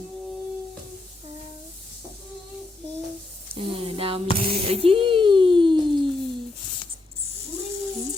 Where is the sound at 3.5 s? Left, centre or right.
Centre.